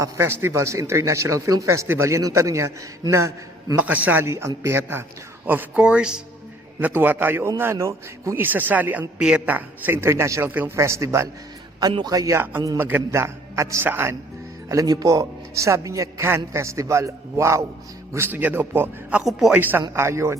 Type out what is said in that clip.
Festival, sa International Film Festival? Yan ang tanong niya na makasali ang Pieta. Of course, natuwa tayo. O nga no, kung isasali ang Pieta sa International Film Festival, ano kaya ang maganda at saan? Alam niyo po, sabi niya Cannes Festival. Wow! Gusto niya daw po. Ako po ay sang-ayon.